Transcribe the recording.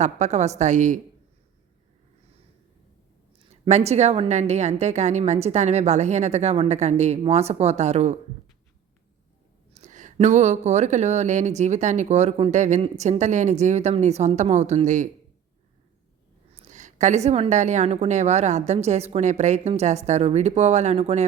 తప్పక వస్తాయి. మంచిగా ఉండండి, అంతేకాని మంచితనమే బలహీనతగా ఉండకండి, మోసపోతారు. నువ్వు కోరికలు లేని జీవితాన్ని కోరుకుంటే చింత లేని జీవితం నీ సొంతమవుతుంది. కలిసి ఉండాలి అనుకునేవారు అర్థం చేసుకునే ప్రయత్నం చేస్తారు. విడిపోవాలనుకునే.